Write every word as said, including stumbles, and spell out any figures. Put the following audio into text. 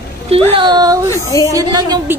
Close! Yun lang yung